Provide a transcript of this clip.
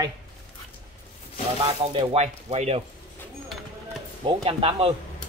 Rồi ba con đều quay, quay đều. 480.